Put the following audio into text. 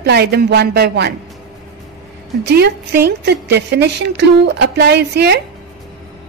Apply them one by one. Do you think the definition clue applies here?